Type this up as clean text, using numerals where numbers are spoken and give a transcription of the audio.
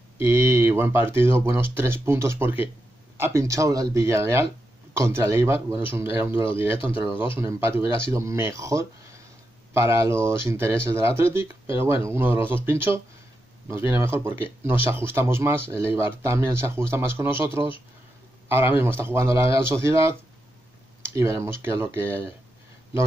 Y buen partido, buenos 3 puntos porque ha pinchado el Villarreal contra el Eibar. Bueno, era un duelo directo entre los dos, un empate hubiera sido mejor para los intereses del Athletic, pero bueno, uno de los dos pinchó, nos viene mejor porque nos ajustamos más, el Eibar también se ajusta más con nosotros. Ahora mismo está jugando la Real Sociedad y veremos qué es lo que